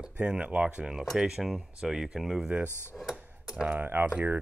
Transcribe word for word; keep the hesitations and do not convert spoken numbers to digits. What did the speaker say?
Pin that locks it in location, so you can move this uh, out here.